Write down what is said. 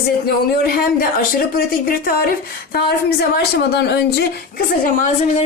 Lezzetli oluyor hem de aşırı pratik bir tarif. Tarifimize başlamadan önce kısaca malzemeleri